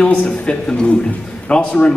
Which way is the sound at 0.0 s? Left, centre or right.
Left.